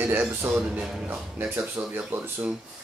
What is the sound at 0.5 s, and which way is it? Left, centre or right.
A man's voice, centre.